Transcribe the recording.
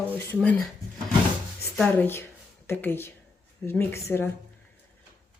Ось у мене старий такий з міксера.